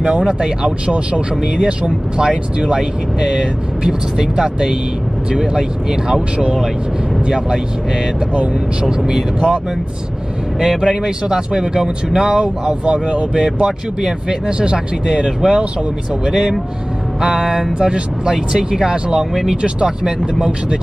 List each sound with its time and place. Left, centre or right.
0.0 s speech: centre
0.8 s speech: right
2.1 s speech: right
7.2 s speech: right
8.8 s speech: centre
10.6 s speech: centre
13.3 s speech: right
16.3 s speech: centre
19.5 s speech: right
20.1 s speech: centre